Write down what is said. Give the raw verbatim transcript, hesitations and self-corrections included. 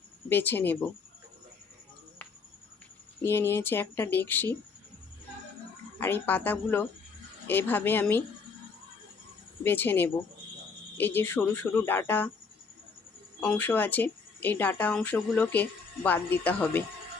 বেছে নেব। নিয়ে নিয়েছি একটা ডেকসি, আর এই পাতাগুলো এইভাবে আমি বেছে নেব। এই যে সরু সরু ডাঁটা অংশ আছে, এই ডাঁটা অংশগুলোকে বাদ দিতে হবে।